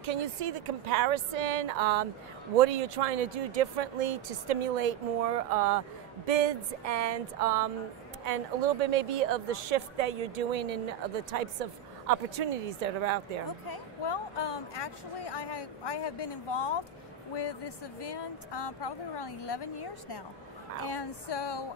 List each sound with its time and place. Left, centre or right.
0.0 s a woman's voice: right
13.7 s speech: left